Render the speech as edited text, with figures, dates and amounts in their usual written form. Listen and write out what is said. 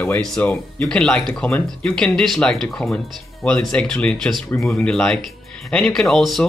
The way, so you can like the comment, you can dislike the comment. Well, it's actually just removing the like. And you can also